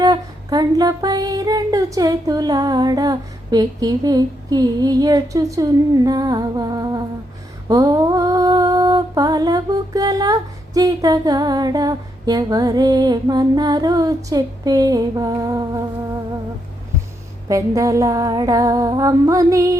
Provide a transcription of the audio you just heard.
కండ్లపై రెండు చేతులాడ వెక్కి వెక్కి ఏడ్చుచున్నావా? ఓ పాలబుగ్గల జీతగాడ ఎవరేమన్నారో చెప్పేవా? పెందలాడ అమ్మని.